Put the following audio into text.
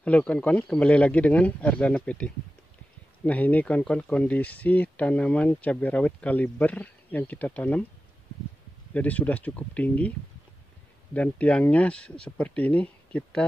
Halo kawan-kawan, kembali lagi dengan Ardana PT. Nah, ini kawan-kawan kondisi tanaman cabai rawit kaliber yang kita tanam. Jadi sudah cukup tinggi dan tiangnya seperti ini. Kita